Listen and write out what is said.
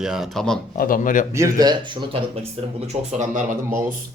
Ya tamam. Adamlar yapmış. Bir de şunu tanıtmak isterim. Bunu çok soranlar vardı. Mouse.